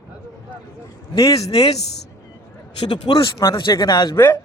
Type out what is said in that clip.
নিজ নিজ শুধু পুরুষ মানুষ এখানে আসবে।